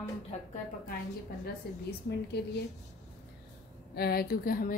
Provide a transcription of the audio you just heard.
हम ढककर पकाएंगे 15 से 20 मिनट के लिए, क्योंकि हमें।